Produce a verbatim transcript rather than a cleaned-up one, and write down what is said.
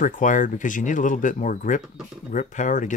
Required because you need a little bit more grip, grip power to get.